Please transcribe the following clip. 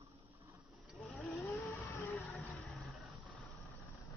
(no speech)